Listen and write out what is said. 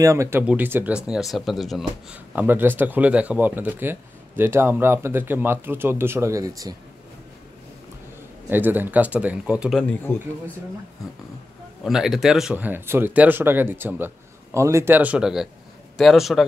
Premium একটা বুটিক্সের dress নিয়ে আসছে আপনাদের জন্য। আমরা ড্রেসটা খুলে দেখাবো আপনাদেরকে, যেটা আমরা আপনাদেরকে মাত্র 1400 টাকায় দিচ্ছি। এই যে দেখেন কাজটা দেখেন কতটা নিখুঁত। না এটা 1300, হ্যাঁ সরি 1300 টাকায় দিচ্ছি আমরা, অনলি 1300 টাকায়, 1300 টাকা।